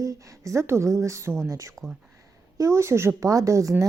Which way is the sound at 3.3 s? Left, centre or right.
Right.